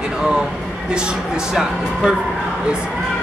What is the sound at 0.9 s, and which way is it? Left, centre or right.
A woman's voice, centre.